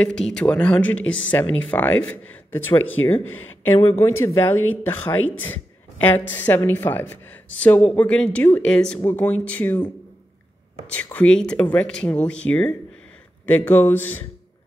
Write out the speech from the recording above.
50 to 100 is 75. That's right here. And we're going to evaluate the height at 75. So what we're going to do is we're going to create a rectangle here that goes